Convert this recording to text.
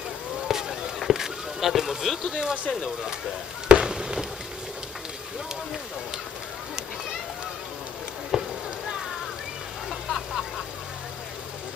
だってもうずっと電話してんだよ、俺だって。